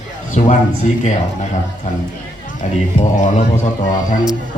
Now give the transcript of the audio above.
สุวรรณศรีแก้วนะครับท่าน อดีตผอ.รพ.สต.ทั้ง